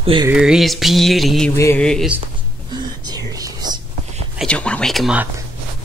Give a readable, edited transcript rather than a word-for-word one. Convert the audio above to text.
Where is Petey? Where is... There he is. I don't want to wake him up.